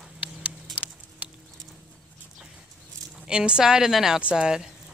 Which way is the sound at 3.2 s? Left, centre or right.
Centre.